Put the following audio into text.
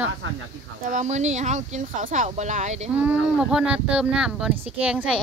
แต่ว่ามื้อนี้เฮากินข้าวเช้าบ่หลายเด้ บ่พอนะเติมน้ำบ่นี่สิแกงใส่